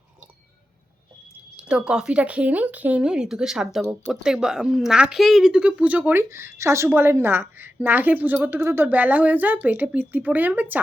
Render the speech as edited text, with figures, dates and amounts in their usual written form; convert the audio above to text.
তো কফিটা খেয়ে নিই, খেয়ে নিয়ে ঋতুকে স্বাদ দেবো। প্রত্যেক না খেয়েই ঋতুকে পুজো করি। শাশু বলেন না, না খেয়ে পুজো করতে করতে তোর বেলা হয়ে যায়, পেটে পিত্তি পড়ে যাবে।